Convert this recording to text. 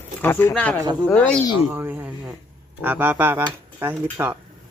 ขอซูมหน้าหน่อย ขอซูมหน้าหน่อย เฮ้ย อ๋อ ไม่ใช่ ไม่ใช่ อ่ะ ไป ไป ไป ไป รีบตอบ